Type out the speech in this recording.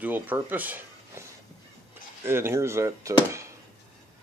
Dual purpose. And here's that.